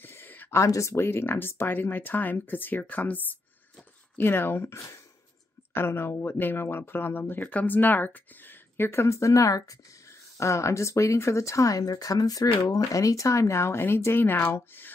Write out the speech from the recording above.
I'm just waiting. I'm just biding my time because here comes, you know, I don't know what name I want to put on them. Here comes Narc. Here comes the Narc. I'm just waiting for the time. They're coming through any time now, any day now.